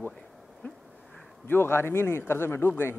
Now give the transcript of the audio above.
वो है। जो गारिमीन हैं, कर्ज़ों में डूब गए हैं।